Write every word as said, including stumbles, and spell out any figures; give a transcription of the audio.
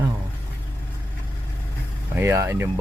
Oh. Mahiyain yung.